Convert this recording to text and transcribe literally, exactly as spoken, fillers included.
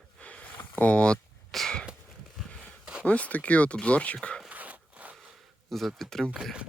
От. Ось такий от обзорчик за підтримки.